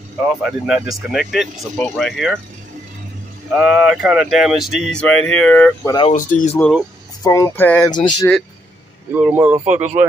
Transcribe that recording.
Off. I did not disconnect it. It's a bolt right here. I kind of damaged these right here, but I was these little foam pads and shit. These little motherfuckers right